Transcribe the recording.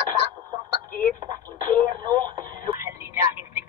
Tapos ang takip sa impyerno. Halina.